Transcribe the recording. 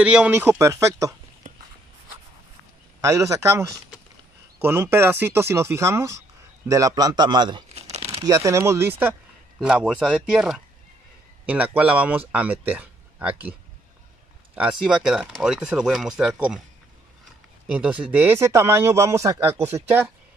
Sería un hijo perfecto. Ahí lo sacamos. Con un pedacito, si nos fijamos, de la planta madre. Y ya tenemos lista la bolsa de tierra, en la cual la vamos a meter aquí. Así va a quedar. Ahorita se lo voy a mostrar cómo. Entonces, de ese tamaño vamos a cosechar.